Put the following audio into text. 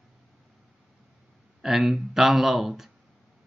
and download.